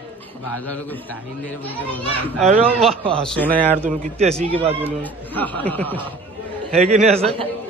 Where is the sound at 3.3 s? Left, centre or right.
Centre.